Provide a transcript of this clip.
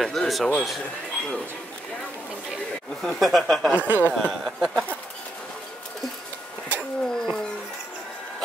Yes, I was. Thank you.